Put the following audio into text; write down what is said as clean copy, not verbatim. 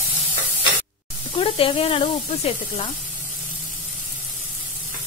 கூட தேவையான அளவு உப்பு சேர்த்துக்கலாம்.